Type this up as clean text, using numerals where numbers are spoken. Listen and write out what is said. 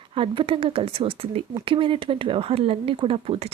అద్భుతంగా కలిసి వస్తుంది. ముఖ్యమైనటువంటి వ్యవహారాలన్నీ కూడా పూర్తి.